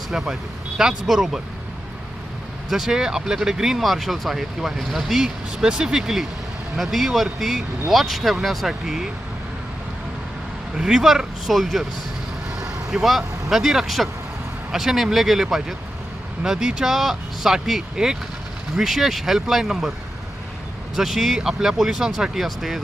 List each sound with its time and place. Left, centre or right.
0.1 s speech: centre
2.6 s speech: centre
5.5 s speech: centre
10.8 s speech: centre
20.9 s speech: centre